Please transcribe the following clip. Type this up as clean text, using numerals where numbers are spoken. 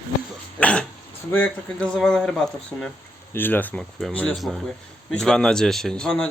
Smakuje jak taka gazowana herbata w sumie. Źle smakuje moim zdaniem. Źle smakuje. Myślę, 2 na 10. 2 na